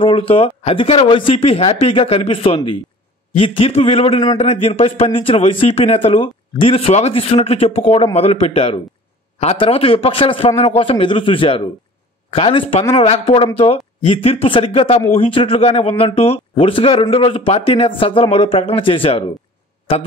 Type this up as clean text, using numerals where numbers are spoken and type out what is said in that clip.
ఉత్తర్వులతో అధికార వైసీపీ హ్యాపీగా కనిపిస్తోంది. ఈ తీర్పు వెలువడిన వెంటనే దీనిపై స్పందించిన వైసీపీ నేతలు దీన్ని స్వాగతిస్తున్నట్లు చెప్పుకోవడం మొదలుపెట్టారు. ఆ తర్వాత విపక్షాల స్పందన కోసం ఎదురు చూశారు. కానీ స్పందన రాకపోవడంతో ఈ తీర్పు సరిగ్గా తాము ఊహించినట్లుగానే ఉందంటూ వరుసగా రెండో రోజు పార్టీ నేత సజ్జల మరో ప్రకటన చేశారు.